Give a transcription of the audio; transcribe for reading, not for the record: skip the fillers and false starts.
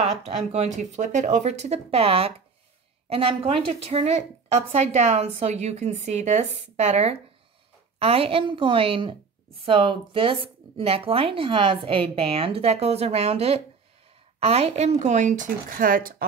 I'm going to flip it over to the back, and I'm going to turn it upside down so you can see this better. So this neckline has a band that goes around it. I am going to cut